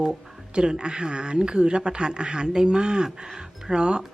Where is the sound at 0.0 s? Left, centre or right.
Right.